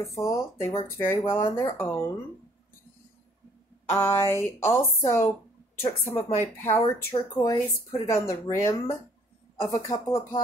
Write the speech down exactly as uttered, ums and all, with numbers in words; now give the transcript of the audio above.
Beautiful. They worked very well on their own. I also took some of my Power Turquoise, put it on the rim of a couple of pots.